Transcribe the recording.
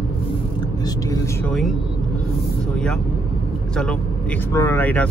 Still showing. So yeah, chalo, Explorer Riders.